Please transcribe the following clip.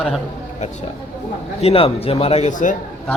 আচ্ছা, কি নাম যে মারা গেছে?